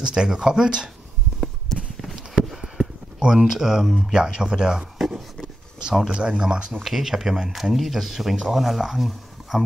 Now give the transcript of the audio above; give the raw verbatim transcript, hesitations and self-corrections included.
Ist der gekoppelt. Und ähm, ja, ich hoffe, der Sound ist einigermaßen okay. Ich habe hier mein Handy, das ist übrigens auch in der Arm.